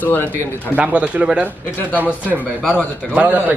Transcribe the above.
Warranty guarantee থাকবে। দাম কত ছিল এটার? এটার দাম হচ্ছে সেম ভাই 12,000 টাকা। 12,000 টাকা।